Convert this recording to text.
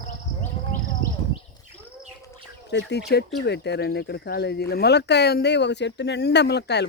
ప్రతి చెట్టు పెట్టారండి ఇక్కడ కాలేజీలో. ములక్కాయ ఉంది, ఒక చెట్టు నిండా ములక్కాయలు.